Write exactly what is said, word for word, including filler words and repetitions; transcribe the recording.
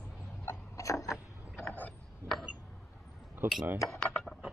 Cook knife.